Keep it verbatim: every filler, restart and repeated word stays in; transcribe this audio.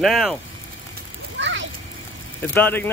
Now. Why? It's about to ignite.